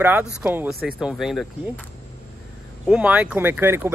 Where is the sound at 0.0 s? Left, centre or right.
Centre.